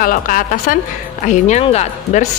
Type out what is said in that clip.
Kalau ke atasan akhirnya nggak bersih.